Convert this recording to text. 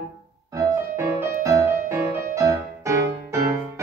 (no speech)